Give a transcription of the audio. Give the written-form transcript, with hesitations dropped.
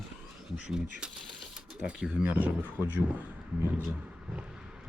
Musi mieć taki wymiar, żeby wchodził między.